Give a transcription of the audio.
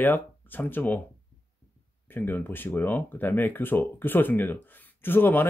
약 3.5 평균 보시고요. 그 다음에 규소 중요하죠. 규소가 많으면.